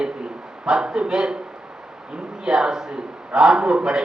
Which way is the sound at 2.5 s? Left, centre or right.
Centre.